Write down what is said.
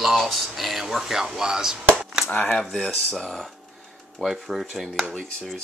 Loss and workout wise. I have this whey protein, the Elite Series.